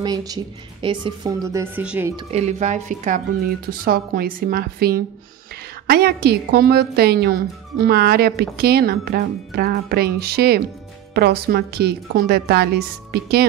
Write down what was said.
Esse fundo desse jeito, ele vai ficar bonito só com esse marfim. Aí aqui, como eu tenho uma área pequena para preencher, próximo aqui com detalhes pequenos,